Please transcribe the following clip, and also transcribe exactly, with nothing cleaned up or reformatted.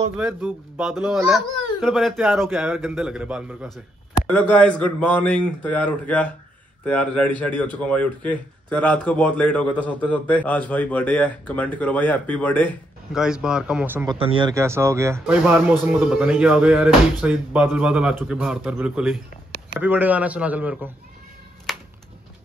भाई धूप बादलों वाला है। चलो पहले तैयार होके आया यार, गंदे लग रहे बाल मेरे को ऐसे। Hello guys, good morning. तो यार उठ गया, तो यार रेडी शेडी हो चुका हूँ भाई उठ के। तो यार रात को बहुत लेट हो गया था सोते सोते। आज भाई बर्थडे है, कमेंट करो भाई happy birthday. Guys बाहर का मौसम पता नहीं यार कैसा हो गया भाई, बाहर मौसम को तो पता नहीं क्या हो गया यार, अजीब सही बादल बादल आ चुके बाहर तो बिल्कुल ही। हैप्पी बर्थडे गाना सुना चल मेरे को।